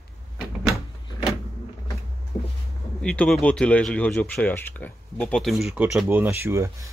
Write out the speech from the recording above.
I to by było tyle, jeżeli chodzi o przejażdżkę, bo potem już tylko trzeba było na siłę.